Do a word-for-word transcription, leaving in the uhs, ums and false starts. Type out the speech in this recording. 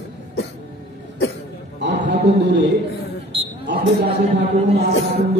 আর থাকুন দূরে, আপনি কাছে থাকুন, আর থাকুন।